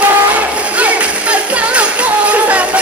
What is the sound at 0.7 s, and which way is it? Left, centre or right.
Music, right.